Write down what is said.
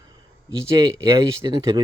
이제 AI 시대는.